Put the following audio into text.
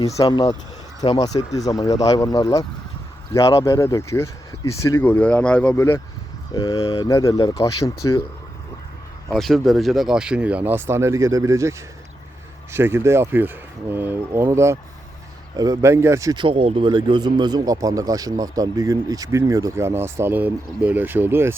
İnsanla temas ettiği zaman ya da hayvanlarla yara bere döküyor. İsilik oluyor. Yani hayvan böyle ne derler, kaşıntı, aşırı derecede kaşınıyor. Yani hastanelik edebilecek şekilde yapıyor. Onu da ben gerçi çok oldu böyle gözüm gözüm kapandı kaşınmaktan. Bir gün hiç bilmiyorduk yani hastalığın böyle şey oldu.